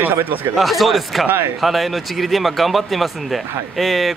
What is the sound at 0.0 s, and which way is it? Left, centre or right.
Speech, right.